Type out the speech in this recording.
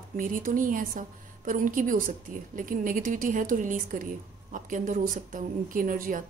मेरी तो नहीं है ऐसा, पर उनकी भी हो सकती है। लेकिन नेगेटिविटी है तो रिलीज़ करिए, आपके अंदर हो सकता है उनकी एनर्जी आती।